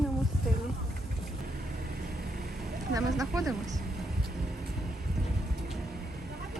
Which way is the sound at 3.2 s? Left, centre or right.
Centre.